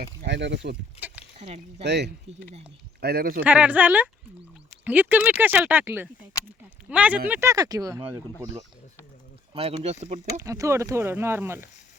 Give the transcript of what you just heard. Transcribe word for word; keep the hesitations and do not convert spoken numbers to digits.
आयला रस होत. खराट झाली, तीही झाली. आयला रस होत. खराट झालं. इतकं मीठ कशाला टाकलं? माझ्यात मीठ टाका किंवा. माझ्याकडून पडलं, माझ्याकडून जास्त पडतं. थोडं थोडं नॉर्मल.